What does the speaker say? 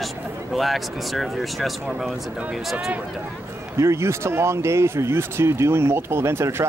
Just relax, conserve your stress hormones, and don't get yourself too worked up. You're used to long days, you're used to doing multiple events at a track.